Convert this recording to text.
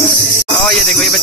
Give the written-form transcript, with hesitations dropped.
और ये देखो ये।